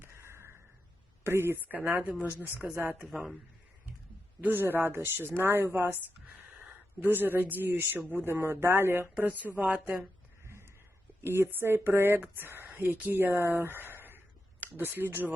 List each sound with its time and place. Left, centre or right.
0.0 s a sound: right
1.2 s speech: right
3.1 s a woman's voice: centre
4.4 s a woman's voice: right
6.2 s a sound: right
7.7 s a woman's voice: right
9.1 s speech: right
9.6 s a woman's voice: centre
10.4 s a sound: right
11.2 s a woman's voice: right